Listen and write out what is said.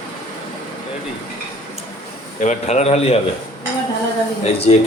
Ready, এবার ঢালাঢালি হবে। এবার ঢালাঢালি। এই যে।